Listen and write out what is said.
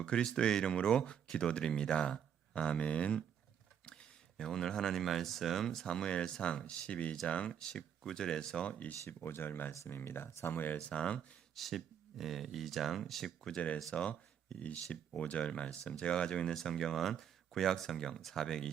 그리스도의 이름으로 기도드립니다. 아멘. 오늘 하나님 말씀 사무엘상 12장 19절에서 25절 말씀입니다. 사무엘상 12장 19절에서 25절 말씀. 제가 가지고 있는 성경은 구약 성경